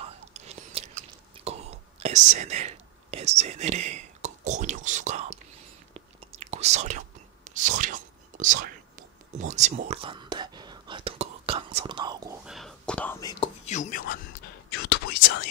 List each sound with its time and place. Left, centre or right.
0.0 s whispering: right
1.4 s speech: right
5.9 s whispering: right
12.4 s whispering: centre
13.7 s speech: left
14.7 s whispering: left